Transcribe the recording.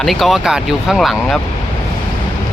อันนี้กองอากาศอยู่ข้างหลังครับ